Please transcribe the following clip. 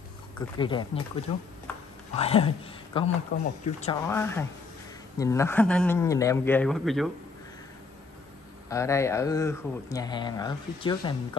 Cực kỳ đẹp nha cô chú. Ôi ơi, có một chú chó này, nhìn nó nhìn em ghê quá cô chú. Ở đây ở khu vực nhà hàng ở phía trước này mình có.